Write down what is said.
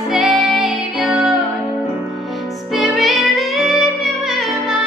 Savior. Spirit, lead me where my